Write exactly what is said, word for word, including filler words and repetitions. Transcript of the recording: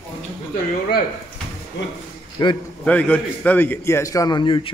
Mister, you alright? Good. Good, very good, very good. Yeah, it's going on YouTube.